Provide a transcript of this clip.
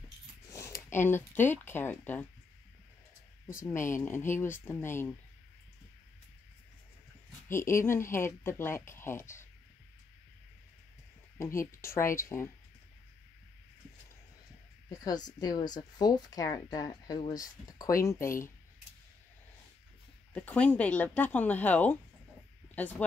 And the third character was a man, and he was the mean. He even had the black hat, and he betrayed her, because there was a fourth character who was the queen bee. The queen bee lived up on the hill as well.